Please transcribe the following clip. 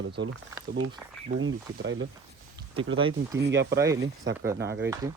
चलो तर बघून घेऊ किती राहिलं. तिकडे जायचं, तीन गॅप राहिले सकाळ नागरायचे.